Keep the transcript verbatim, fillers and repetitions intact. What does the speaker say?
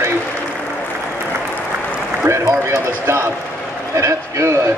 Brett Harvey on the stop, and that's good.